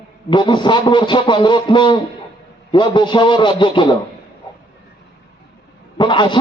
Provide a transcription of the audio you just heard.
गेली 60 वर्ष काँग्रेसने या देशावर राज्य केलं, पण अशी